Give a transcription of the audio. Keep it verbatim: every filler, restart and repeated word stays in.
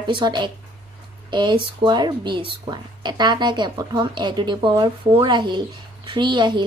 তাৰপিছত এক এ square B square এটা এটাকৈ প্ৰথম a to the power four Ahil three Ahil.